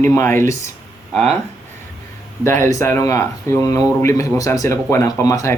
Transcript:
Ni Miles, ah? Dahil sa ano nga, yung problema kung saan sila kukuha ng pamasahe.